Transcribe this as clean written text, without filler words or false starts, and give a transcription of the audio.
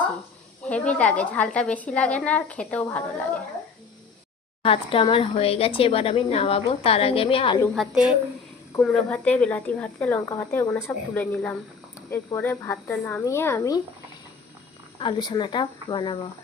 Heavy লাগে, ঝালটা বেশি লাগে না, আর খেতেও ভালো লাগে। ভাতটা আমার হয়ে গেছে, এবার আমি নামাবো। তার আগে আমি আলু ভাতে, কুমড়ো ভাতে, বিলাতি ভাতে, লঙ্কা ভাতে ওগুলো সব তুলে নিলাম। এরপরে ভাতটা নামিয়ে আমি আলু ছানাটা বানাবো।